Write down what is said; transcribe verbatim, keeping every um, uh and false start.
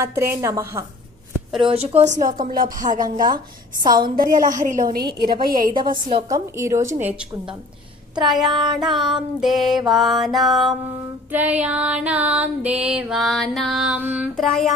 మాత్రే నమః. రోజుకో శ్లోకంలో భాగంగా సౌందర్యలహరిలోని ఇరవై ఐదవ శ్లోకం ఈరోజు నేర్చుకుందాం. త్రయాణాం దేవానాం త్రయాణాం దేవానాం. త్రయా.